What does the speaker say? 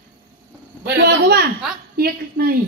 बरं. वाघोबा. हा? एक नाही.